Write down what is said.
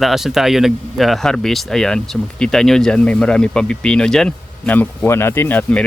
Taas na tayo nag-harvest. Ayan, so makikita nyo dyan, may marami pang pipino dyan na makukuha natin at mayroon.